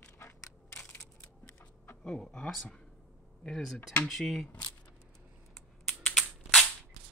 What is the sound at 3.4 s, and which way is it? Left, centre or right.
Speech, centre.